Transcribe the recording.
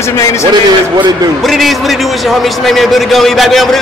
What it is, what it do. What it is, what it do is your homie, man, build it, go back.